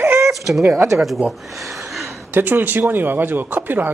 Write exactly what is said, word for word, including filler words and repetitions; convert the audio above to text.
계속 적는 거예요. 앉아가지고. 대출 직원이 와가지고 커피를.